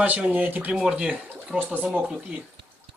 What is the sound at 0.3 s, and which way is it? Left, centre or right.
Speech, right.